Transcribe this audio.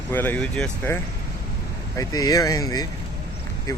ఒకవేళ యూజ్ చేస్తే. అయితే ఏమైంది, ఈ